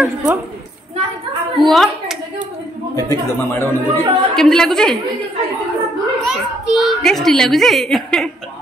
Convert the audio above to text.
ପୁଅ। ଦେଖିଦ ମାମା। କେମିତି ଲାଗୁଛି? ଟେଷ୍ଟି ଲାଗୁଛି।